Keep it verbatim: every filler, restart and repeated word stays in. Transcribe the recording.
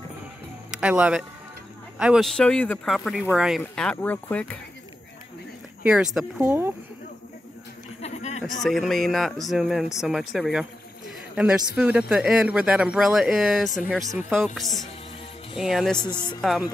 I love it. I will show you the property where I am at real quick. Here's the pool. Let's see, let me not zoom in so much. There we go. And there's food at the end where that umbrella is, and here's some folks. And this is um,